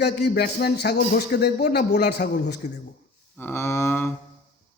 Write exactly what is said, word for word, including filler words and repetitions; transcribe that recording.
কি ব্যাটসম্যান সাগর ঘোষকে দেখবো না বোলার সাগর ঘোষকে দেখবো? আহ,